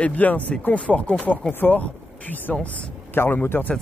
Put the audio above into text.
Eh bien, c'est confort, confort, confort, puissance, car le moteur de cette